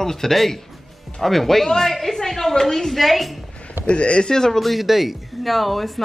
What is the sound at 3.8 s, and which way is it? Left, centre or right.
Speech, left.